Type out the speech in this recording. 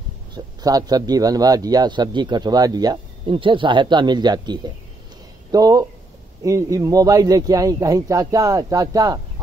साग सब्जी बनवा दिया, सब्जी कटवा दिया, इनसे सहायता मिल जाती है। तो मोबाइल लेके आई, कहीं चाचा चाचा।